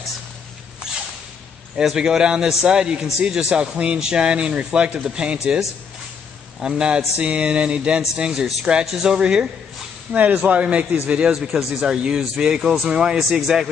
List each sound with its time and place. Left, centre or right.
1.8 s a man's voice: centre
6.6 s a man's voice: centre
11.3 s a man's voice: centre